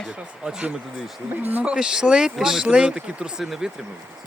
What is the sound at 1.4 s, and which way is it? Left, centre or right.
Speech, right.